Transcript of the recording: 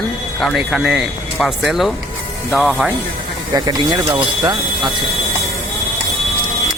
কারণ এখানে পার্সেলও দেওয়া হয়, প্যাকেটিংয়ের ব্যবস্থা আছে।